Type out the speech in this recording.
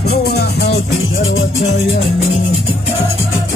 هو حوتي دروة.